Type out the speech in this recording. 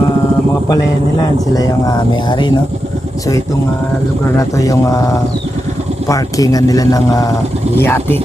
Mga palayan nila, sila yung may-ari, no? So itong lugar na to yung parkingan nila ng yate.